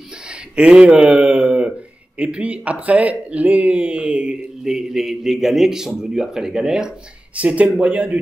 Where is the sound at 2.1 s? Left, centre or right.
Right.